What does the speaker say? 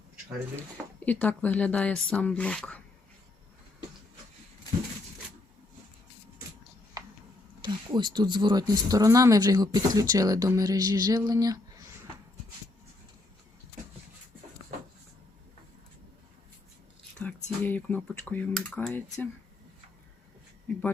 І так виглядає сам блок. Так, ось тут зворотня сторона, ми вже його підключили до мережі живлення. Так, цією кнопочкою вмикається. Як